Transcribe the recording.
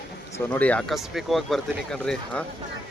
So ನೋಡಿ, ಆಕಸ್ಮಿಕವಾಗಿ ಬರ್ತೀನಿ ಕಣ್ರಿ. ಹಾಂ.